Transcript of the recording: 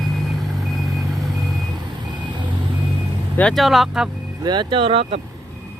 เหลือเจ้าล็อกครับ เหลือเจ้าล็อกกับ